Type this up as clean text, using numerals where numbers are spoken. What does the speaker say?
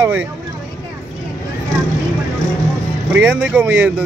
Friendo y comiendo.